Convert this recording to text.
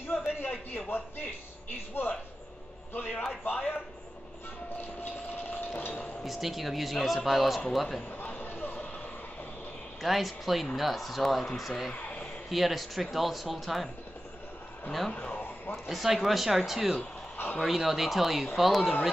Do you have any idea what this is worth? To the right buyer? He's thinking of using it as a biological weapon. Guys play nuts is all I can say. He had us tricked all this whole time. You know? It's like Rush Hour 2, where, you know, they tell you, follow the